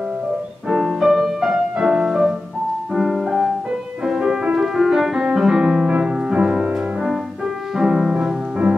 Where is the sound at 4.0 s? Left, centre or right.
Centre.